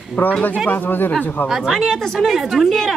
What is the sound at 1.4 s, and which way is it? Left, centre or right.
Speech, centre.